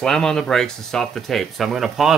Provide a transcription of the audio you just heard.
Slam on the brakes and stop the tape. So I'm going to pause.